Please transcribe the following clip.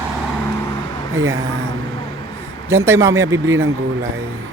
Ayan. Diyan tayo mamaya bibili ng gulay.